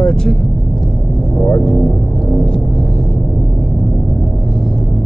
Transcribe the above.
Forte. Forte.